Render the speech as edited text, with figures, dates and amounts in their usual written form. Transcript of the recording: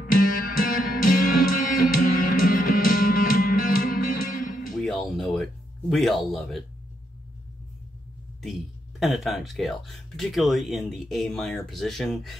We all know it. We all love it. The pentatonic scale, particularly in the A minor position.